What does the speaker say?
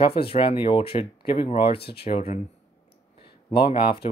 Hovers round the orchard, giving rides to children. Long after.